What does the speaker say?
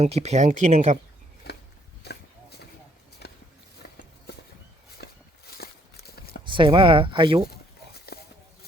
ที่แผงที่หนึ่งครับ ใส่มาอายุ